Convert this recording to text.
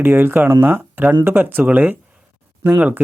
വീഡിയോയിൽ കാണുന്ന രണ്ട് പെറ്റ്സുകളെ നിങ്ങൾക്ക്.